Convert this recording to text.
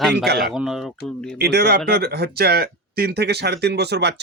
Pink colour. এটারও আপনার হচ্ছে 3 থেকে 3.5 বছর বাচ্চা।